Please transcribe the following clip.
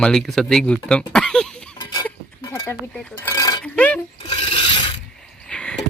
মালিকের সাথেই ঘুরতাম। ঝাঁটা পিটে করতে।